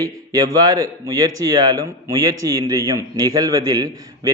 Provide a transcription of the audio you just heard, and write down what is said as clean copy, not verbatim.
எவ்வாறு முயற்சியாலும் முயற்சியின்றியும் நிகழ்வதில்.